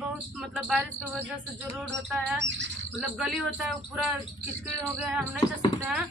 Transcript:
बहुत मतलब बारिश की वजह से जो रोड होता है, मतलब गली होता है, वो पूरा किचकिच हो गया है, हम नहीं जा सकते हैं।